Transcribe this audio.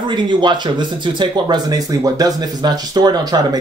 Reading you watch or listen to, take what resonates, leave what doesn't. If it's not your story, don't try to make